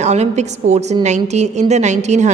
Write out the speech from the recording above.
Olympic sports in the 1900.